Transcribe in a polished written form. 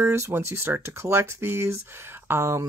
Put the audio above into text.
Once you start to collect these.